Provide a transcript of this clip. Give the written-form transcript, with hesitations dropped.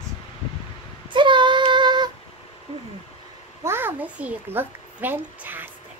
Ta-da! Wow, Missy, you look fantastic.